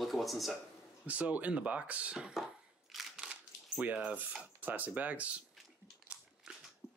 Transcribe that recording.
Look at what's inside. So in the box, we have plastic bags.